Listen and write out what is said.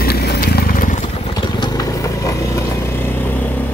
(no speech)